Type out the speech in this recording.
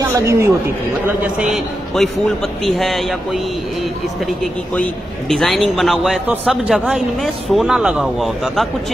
लगी हुई होती थी, मतलब जैसे कोई फूल पत्ती है या कोई इस तरीके की कोई डिजाइनिंग बना हुआ है, तो सब जगह इनमें सोना लगा हुआ होता था। कुछ।